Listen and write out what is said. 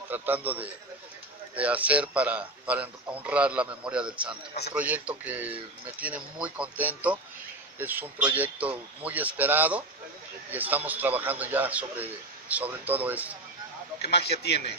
Tratando de hacer para honrar la memoria del santo. Es un proyecto que me tiene muy contento, es un proyecto muy esperado y estamos trabajando ya sobre todo esto. ¿Qué magia tiene?